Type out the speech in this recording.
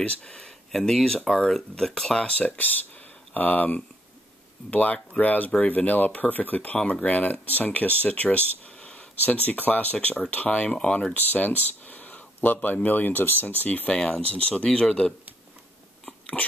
And these are the classics. Black raspberry vanilla, perfectly pomegranate, Sunkissed citrus. Scentsy Classics are time-honored scents, loved by millions of Scentsy fans. And so these are the